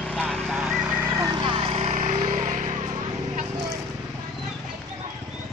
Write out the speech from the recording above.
ด่าน ด่าน